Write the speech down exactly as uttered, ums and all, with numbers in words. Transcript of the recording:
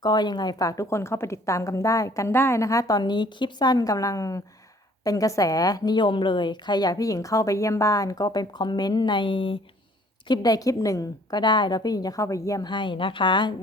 ก็ยังไงฝากทุกคนเข้าไปติดตามกันได้กันได้นะคะ ตอนนี้คลิปสั้นกำลัง เป็นกระแสนิยมเลย ใครอยากพี่หญิงเข้าไปเยี่ยมบ้านก็ไปคอมเมนต์ใน คลิปใดคลิปหนึ่งก็ได้แล้วพี่หญิงจะเข้าไปเยี่ยมให้นะคะ